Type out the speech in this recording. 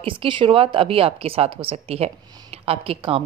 इसकी शुरुआत अभी आपके साथ हो सकती है। आपके काम।